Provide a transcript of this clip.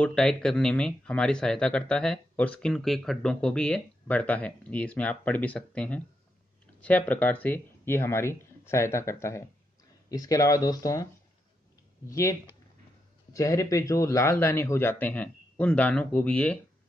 Tight करने में हमारी सहायता करता है और स्किन के खड्डों को भी ये भरता है। ये इसमें आप पढ़ भी सकते हैं। 6 प्रकार से ये हमारी सहायता करता है। इसके अलावा दोस्तों, ये चेहरे पे जो लाल दाने हो जाते हैं उन दानों को भी ये